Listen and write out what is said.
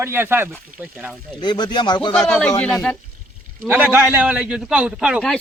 પણ યાર સાહેબ, પૈસા ના હોય સાહેબ. એ બધી અમારે કોઈ વાત શું કરવા લઈ ગયેલા નહીં. તાર? અરે ગાય લેવા લઈ ગયો તો કહું તો ખરો. ગાય.